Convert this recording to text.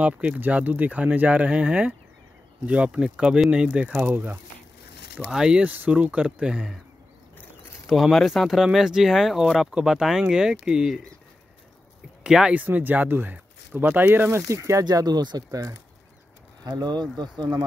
आपको एक जादू दिखाने जा रहे हैं जो आपने कभी नहीं देखा होगा। तो आइए शुरू करते हैं। तो हमारे साथ रमेश जी हैं और आपको बताएंगे कि क्या इसमें जादू है। तो बताइए रमेश जी, क्या जादू हो सकता है? हेलो दोस्तों, नमस्कार।